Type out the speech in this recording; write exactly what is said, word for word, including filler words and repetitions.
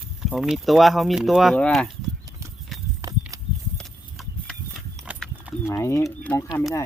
เขามีตัวเขามีตัว หมายนี้มองข้ามไม่ได้